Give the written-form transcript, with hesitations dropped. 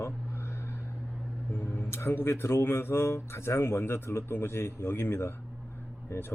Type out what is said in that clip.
한국에 들어오면서 가장 먼저 들렀던 곳이 여기입니다. 예,